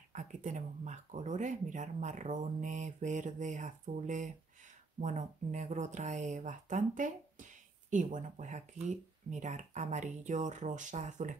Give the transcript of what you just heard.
Aquí tenemos más colores, mirar, marrones, verdes, azules, bueno, negro trae bastante. Y bueno, pues aquí mirar, amarillo, rosa, azules.